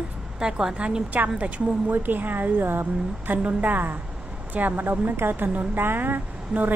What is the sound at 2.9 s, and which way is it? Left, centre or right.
A woman's voice, centre.